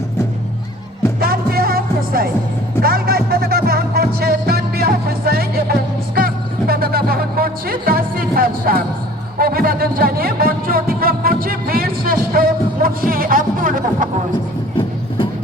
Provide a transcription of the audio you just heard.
তানবিয়া Hussain. Girl guide পতাকা বহন করছে তানবিয়া হুসাইন এবং স্কাউট পতাকা বহন করছে তাসিন আল শামস। অভিবাদন জানিয়ে মঞ্চ অতিক্রম করছে বীর শ্রেষ্ঠ মুন্সী আব্দুল মাহফুজ।